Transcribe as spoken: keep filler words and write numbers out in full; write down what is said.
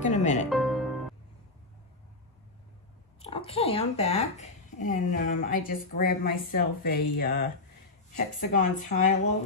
In a minute. Okay, I'm back, and um, I just grabbed myself a uh, hexagon tile.